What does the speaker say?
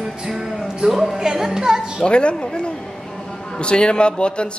No, cannot touch. Okay lang, okay lang. Gusto niyo ng mga buttons?